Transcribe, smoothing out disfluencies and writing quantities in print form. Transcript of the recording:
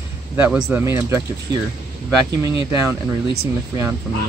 That was the main objective here, vacuuming it down and releasing the Freon from the